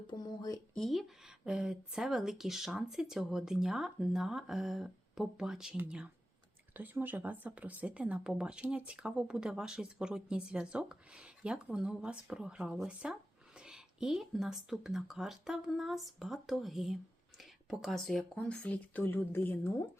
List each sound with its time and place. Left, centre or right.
0.1 s speech: left
0.7 s a woman's voice: centre
18.3 s speech: centre